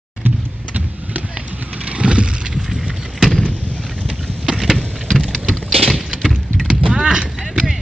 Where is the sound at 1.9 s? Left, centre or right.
Right.